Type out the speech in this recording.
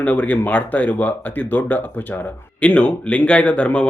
ಅವರಿಗೆ ಮಾಡ್ತಾ ಇರುವ ಅತಿ ದೊಡ್ಡ ಅಪಚಾರ. ಇನ್ನು ಲಿಂಗಾಯತ ಧರ್ಮವನ್ನು.